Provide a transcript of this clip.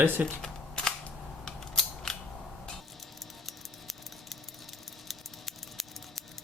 10.